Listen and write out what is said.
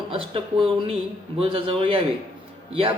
अष्टकोनी बुरुजाजवळ यावे. या.